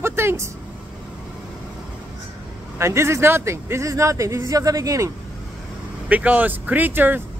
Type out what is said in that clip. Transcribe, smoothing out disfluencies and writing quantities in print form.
Things. And this is nothing. This is nothing. This is just the beginning. Because creatures